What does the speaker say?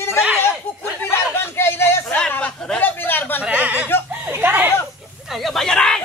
कुकुर बिलार बन के अइले ये साला, कुकुर बिलार बन के अइले जो। अरे भैया रे।